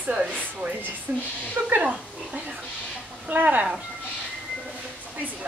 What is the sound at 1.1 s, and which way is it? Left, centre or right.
Speech, right.